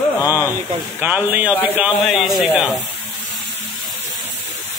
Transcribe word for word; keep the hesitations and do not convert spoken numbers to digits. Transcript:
हाँ, काल नहीं, अभी काम है इसी का।